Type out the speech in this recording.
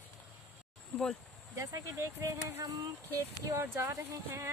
बोल। जैसा कि देख रहे हैं हम खेत की ओर जा रहे हैं।